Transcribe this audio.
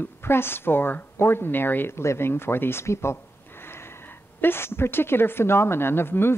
Press for ordinary living for these people. This particular phenomenon of moving